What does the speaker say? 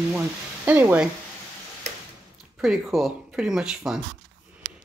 One. Anyway, pretty cool. Pretty much fun.